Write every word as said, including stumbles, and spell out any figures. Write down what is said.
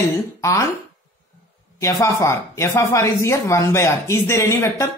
L on f of r. F of r is here one by r. Is there any vector?